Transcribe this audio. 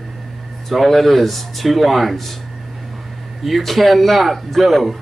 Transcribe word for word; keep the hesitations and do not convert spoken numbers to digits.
That's all it is, two lines. You cannot go.